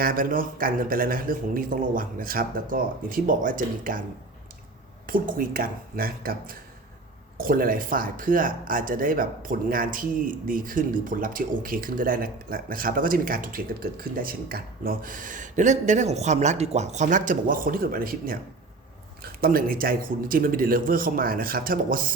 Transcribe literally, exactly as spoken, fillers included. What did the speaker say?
งานไปแล้วเนาะการเงินไปแล้วนะเรื่องของหนี้ต้องระวังนะครับ แล้วก็อย่างที่บอกว่าจะมีการ พูดคุยกันนะกับ คนหลาย ๆ ฝ่ายเพื่ออาจจะได้แบบผลงานที่ดีขึ้นหรือผลลัพธ์ที่โอเคขึ้นก็ได้นะนะครับ แล้วก็จะมีการถกเถียงกันเกิดขึ้นได้เช่นกันเนาะ ในเรื่องในเรื่องของความรักดีกว่า ความรักจะบอกว่าคนที่เกิดวันอาทิตย์เนี่ย ตำแหน่งในใจคุณจริงๆมันมี The Lovers เข้ามานะครับ ถ้าบอกว่า